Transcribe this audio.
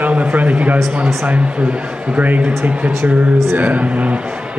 Down the front if you guys want to sign for Greg to take pictures. Yeah. And,